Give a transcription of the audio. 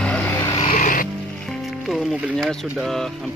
Tuh mobilnya sudah hampir.